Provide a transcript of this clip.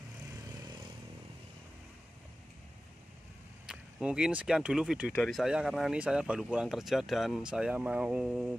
Mungkin sekian dulu video dari saya, karena ini saya baru pulang kerja dan saya mau